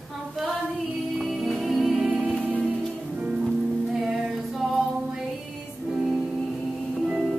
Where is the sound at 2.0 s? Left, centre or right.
Centre.